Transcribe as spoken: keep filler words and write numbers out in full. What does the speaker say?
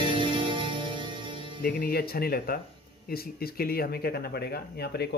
लेकिन ये अच्छा नहीं लगता। इस इसके लिए हमें क्या करना पड़ेगा, यहाँ पर एक।